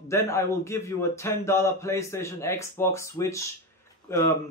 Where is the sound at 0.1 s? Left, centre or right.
Centre.